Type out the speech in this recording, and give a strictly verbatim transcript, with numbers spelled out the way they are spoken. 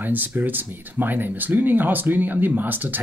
Spirits Meet. My name is Lüning, Horst Lüning, I'm the Master